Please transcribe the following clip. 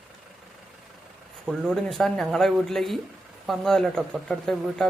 Full load Nissan ഞങ്ങളുടെ വീട്ടിലേക്ക് വന്നതല്ല കേട്ടോ, തൊട്ടടുത്ത വീട്ടാ.